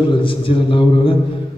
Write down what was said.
La licenciada Laura, ¿verdad?